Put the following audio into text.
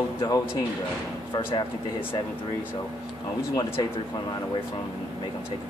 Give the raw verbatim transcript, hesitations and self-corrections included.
The whole team does. First half, I think they hit seven three, so um, we just wanted to take three-point line away from them and make them take a